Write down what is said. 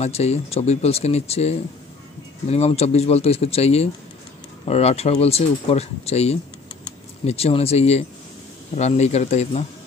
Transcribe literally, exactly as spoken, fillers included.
चाहिए। चौबीस बॉल्स के नीचे मिनिमम चौबीस बॉल तो इसको चाहिए और अठारह बॉल से ऊपर चाहिए, नीचे होने से ये रन नहीं करता इतना।